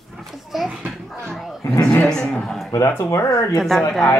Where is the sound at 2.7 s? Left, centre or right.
Left.